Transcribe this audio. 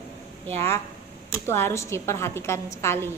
Ya, itu harus diperhatikan sekali.